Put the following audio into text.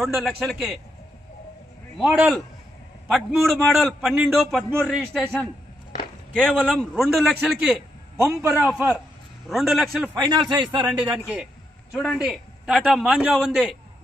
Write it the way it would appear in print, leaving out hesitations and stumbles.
2 లక్షలకి. Model 13 model, 12 13 registration, కేవలం 2 లక్షలకి బంపర్ ఆఫర్. 2 లక్షలు ఫైనాన్స్ ఇస్తారండి దానికి. చూడండి, టాటా మాంజా ఉంది.